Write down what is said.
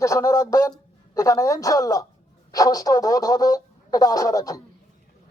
শুনে রাখবেন, এখানে ইনশাল্লাহ সুষ্ঠু ভোট হবে, এটা আশা রাখি।